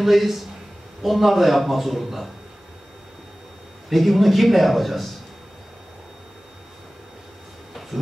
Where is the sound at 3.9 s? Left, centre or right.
Centre.